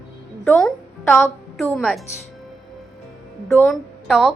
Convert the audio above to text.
Don't talk too much. Don't talk.